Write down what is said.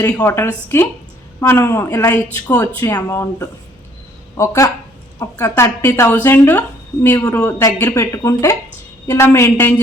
3 హోటల్స్కి మనం ఇలా ఇచ్చుకోవచ్చు అమౌంట్. ఒక 30,000 మీరు దగ్గర పెట్టుకుంటే ఇలా మెయింటైన్.